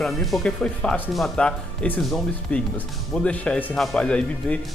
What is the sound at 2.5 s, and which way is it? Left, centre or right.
Speech, left.